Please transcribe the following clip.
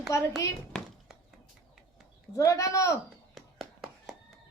পারে কি? জোরে টানো।